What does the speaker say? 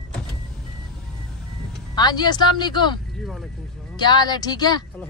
हाँ जी, अस्सलाम वालेकुम। जी वालेकुम सलाम। क्या हाल है? ठीक है?